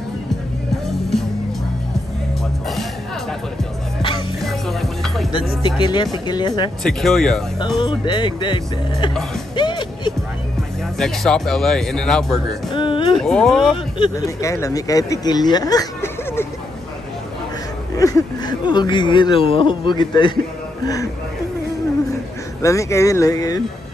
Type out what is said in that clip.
That's tequila, tequila, sir. Tequila. Oh, dang, dang, dang. Next stop, LA, In-N-Out Burger. Oh! Lami kay tequila. Hubugin mo, hubugin tayo. Lami kayo, lami kayo.